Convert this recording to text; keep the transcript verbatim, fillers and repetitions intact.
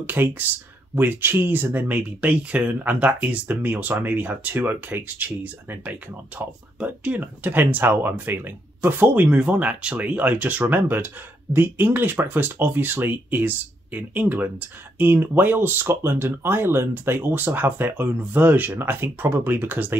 Cakes with cheese and then maybe bacon, and that is the meal. So I maybe have two oatcakes, cheese, and then bacon on top. But, you know, depends how I'm feeling. Before we move on, actually, I just remembered the English breakfast obviously is in England. In Wales, Scotland and Ireland, they also have their own version. I think probably because they